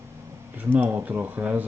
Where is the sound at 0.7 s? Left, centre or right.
Right.